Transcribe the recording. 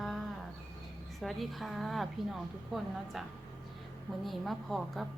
สวัสดีค่ะ พี่น้องทุกคนเนาะจ้ะ มื้อนี้มาพ้อกับ